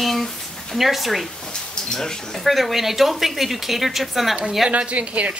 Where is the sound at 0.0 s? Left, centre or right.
Centre.